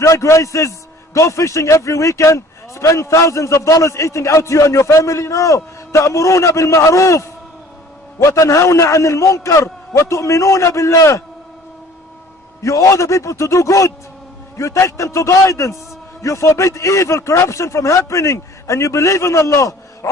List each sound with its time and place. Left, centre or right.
0.0 s a man's voice: left
12.6 s a man's voice: left